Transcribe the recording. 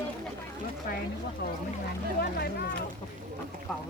รถไฟนึกว่าเขาไม่มานี่ กระเป๋า